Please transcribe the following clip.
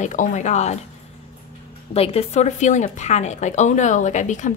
Like, oh my God, like this sort of feeling of panic, like, oh no, like I become